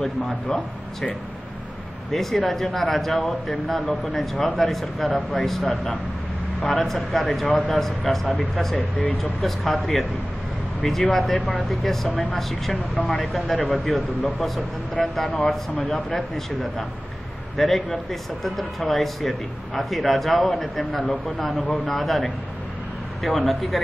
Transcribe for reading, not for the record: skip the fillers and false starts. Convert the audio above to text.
જ મહત્વ છે. દેશી રાજ્યોના રાજાઓ તેમના લોકોને જવાબદારી સરકાર આપવા ઈચ્છતા હતા. ભારત સરકાર એ જવાબદાર સરકાર સાબિત થશે તેવી ચોક્કસ ખાતરી હતી. બીજી વાત એ પણ હતી કે સમયમાં શિક્ષણનું પ્રમાણ એકંદરે વધ્યું હતું. લોકો સ્વતંત્રતાનો અર્થ સમજવા પ્રયત્નશીલ હતા. દરેક વ્યક્તિ સ્વતંત્ર થવા ઈચ્છતી હતી. આથી રાજાઓ અને તેમના લોકોના અનુભવના આધારે તેઓ નક્કી કરી.